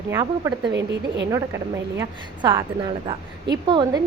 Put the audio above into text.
ஞாபகப்படுத்த வேண்டியது என்னோடய கடமை இல்லையா? ஸோ அதனால தான் இப்போ வந்து.